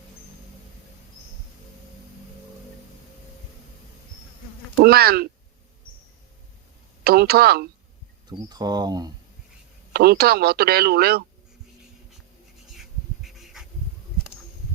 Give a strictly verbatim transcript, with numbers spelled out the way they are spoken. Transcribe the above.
กุมาร ถุงทอง ถุงทอง ถุงทองบอกตัวใดลูกเร็ว